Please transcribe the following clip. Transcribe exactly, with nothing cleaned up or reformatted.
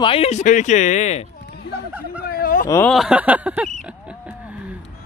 많이 내셔, 이렇게. 지는 거예요. 어.